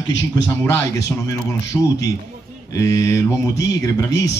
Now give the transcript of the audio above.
Anche i Cinque Samurai che sono meno conosciuti, l'Uomo Tigre, bravissimo.